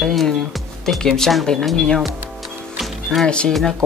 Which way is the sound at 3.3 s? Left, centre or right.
Left.